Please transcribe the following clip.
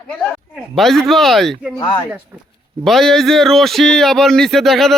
বাইজিদ ভাই, ভাই এই যে রশি আবার নিচে দেখা।